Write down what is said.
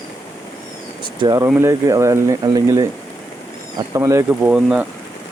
Stay റൂമിലേക്ക് അല്ലെങ്കിൽ അട്ടമലയിലേക്ക് പോകുന്ന.